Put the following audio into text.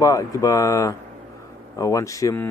Ba kiba wan shim.